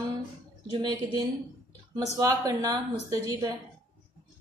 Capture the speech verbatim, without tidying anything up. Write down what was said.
जुमे के दिन मसवाक करना मुस्तहब है।